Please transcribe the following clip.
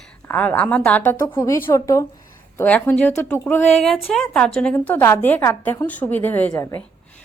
আর আমার দাটা তো খুবই ছোট, তো এখন যেহেতু টুকরো হয়ে গেছে তার জন্য কিন্তু দা দিয়ে কাটতে এখন সুবিধে হয়ে যাবে।